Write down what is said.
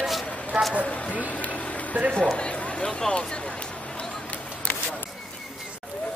Також стрибок.